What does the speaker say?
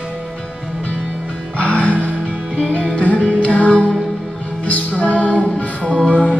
I've been down this road before.